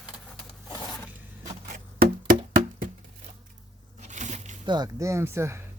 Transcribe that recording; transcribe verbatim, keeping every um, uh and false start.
Так, дивимося.